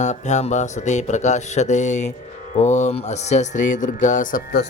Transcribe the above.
భ్యాం స్తుతి ప్రకాశ్యతే. ఓం అస్య శ్రీ దుర్గా సప్త.